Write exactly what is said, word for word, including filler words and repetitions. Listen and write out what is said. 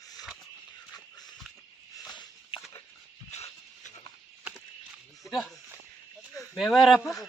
ಇದು ಬೇವಾರಪ್ಪ.